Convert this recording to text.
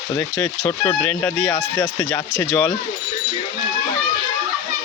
তো দেখছো এই ছোট্ট ড্রেনটা দিয়ে আস্তে আস্তে যাচ্ছে জল।